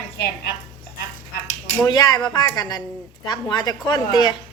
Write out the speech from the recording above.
แขนอักอักอัก หมู่ยายมาพากันนั่นกลับหัวจะค้นเตี้ย